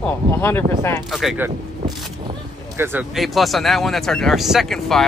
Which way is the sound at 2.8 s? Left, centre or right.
Centre.